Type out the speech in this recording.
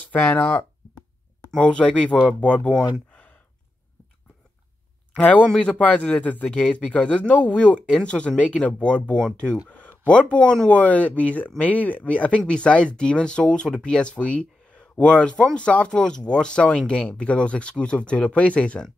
Fan art, most likely for Bloodborne. I wouldn't be surprised if it's the case because there's no real interest in making a Bloodborne 2. Bloodborne was, maybe, I think besides Demon's Souls for the PS3, was From Software's worst selling game because it was exclusive to the PlayStation.